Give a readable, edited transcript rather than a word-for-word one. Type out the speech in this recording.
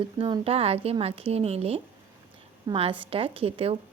নুনটা আগে মাখিয়ে নিলে মাছটা খেতেও।